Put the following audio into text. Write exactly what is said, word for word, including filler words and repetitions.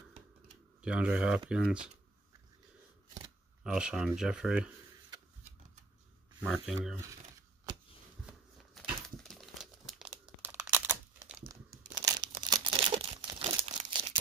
DeAndre Hopkins, Alshon Jeffery, Mark Ingram.